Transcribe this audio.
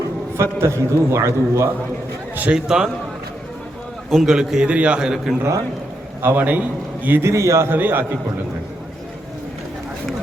ஃபத்தஹிதுஹு அதுவா, ஷைத்தான் உங்களுக்கு எதிரியாக இருக்கின்றான், அவனை எதிரியாகவே ஆக்கிக் கொள்ளுங்கள்.